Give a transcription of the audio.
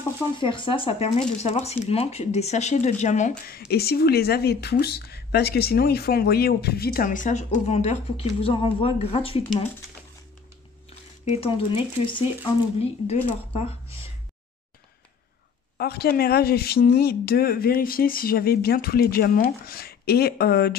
Important de faire ça, ça permet de savoir s'il manque des sachets de diamants et si vous les avez tous, parce que sinon il faut envoyer au plus vite un message au vendeur pour qu'il vous en renvoie gratuitement, étant donné que c'est un oubli de leur part. Hors caméra, j'ai fini de vérifier si j'avais bien tous les diamants et du